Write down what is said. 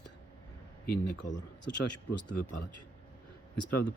Inny kolor. Zaczęła się po prostu wypalać. Więc prawdopodobnie